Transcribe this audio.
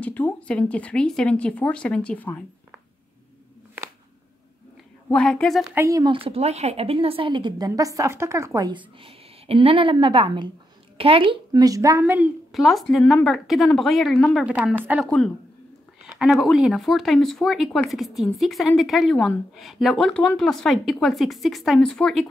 72، 73، 74، 75، وهكذا. في اي multiply هيقابلنا سهل جدا، بس افتكر كويس ان أنا لما بعمل carry مش بعمل plus لل number كده، أنا بغير ال number بتاع المسألة كله. أنا بقول هنا 4 times 4 equal 16، 6 and carry 1. لو قلت 1 plus 5 equal 6، 6 times 4.